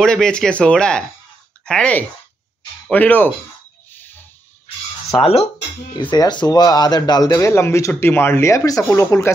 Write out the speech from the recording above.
पकौड़े बेच के सो रहा है। है रे ओ हीरो सालो, इसे यार सुबह आदत डाल दे भैया, लंबी छुट्टी मार लिया, फिर स्कूल वकूल का।